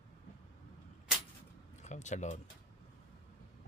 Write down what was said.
아우, 잘 나왔네.